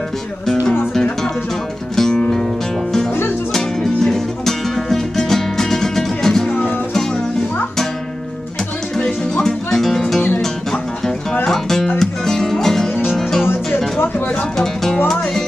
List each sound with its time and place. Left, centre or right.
2.0 s music: centre
4.0 s music: centre
8.9 s music: centre
14.6 s music: centre